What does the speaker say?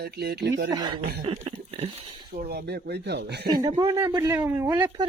એટલી એટલી કરીને છોડવા બે વૈધા હવે. ડબ્બો ના બદલાયો, અમે ઓલે ફર.